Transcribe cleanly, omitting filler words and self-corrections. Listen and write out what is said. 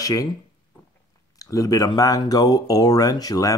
A little bit of mango, orange, lemon.